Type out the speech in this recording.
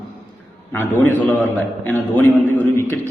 நான் தோனி சொல்ல வரல, ஏன்னா தோனி வந்து ஒரு விக்கெட்.